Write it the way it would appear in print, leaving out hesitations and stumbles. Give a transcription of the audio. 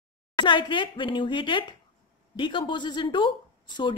Nitrate, when you heat it, decomposes into sodium.